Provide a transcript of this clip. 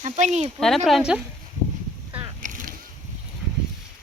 आपण हे है ना प्रांजल?